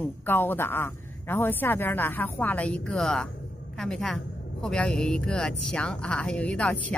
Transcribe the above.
高的啊。然后下边呢还画了一个，看没看？后边有一个墙啊，有一道墙。